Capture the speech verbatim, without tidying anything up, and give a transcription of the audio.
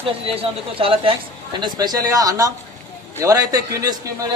చేసినందుకు చాలా thanks. And స్పెషల్గా అన్న, ఎవరైతే Q news Q media.